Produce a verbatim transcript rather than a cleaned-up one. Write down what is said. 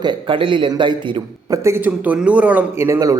കടലിൽ എന്തായിത്തീരും? പ്രത്യേകിച്ചും തൊണ്ണൂറോളം ഇനങ്ങളുള്ള.